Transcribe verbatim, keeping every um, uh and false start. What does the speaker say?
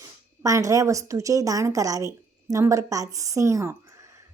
पांढऱ्या वस्तूचे दान करावे. नंबर पाच, सिंह.